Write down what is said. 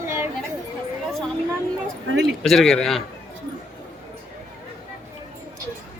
வச்சிருக்காரு. ஆ.